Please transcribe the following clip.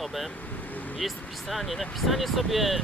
Jest napisanie sobie.